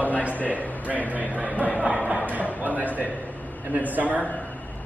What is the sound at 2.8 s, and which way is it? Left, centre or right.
Speech, right.